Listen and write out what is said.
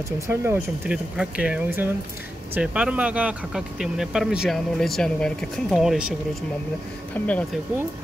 좀 설명을 좀 드리도록 할게요. 여기서는 이제 파르마가 가깝기 때문에 파르미지아노, 레지아노가 이렇게 큰 덩어리식으로 좀 판매가 되고,